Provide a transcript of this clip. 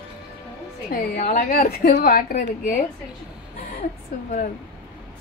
அழகா இருக்குது பார்க்கறதுக்கு, சூப்பராக இருக்கு.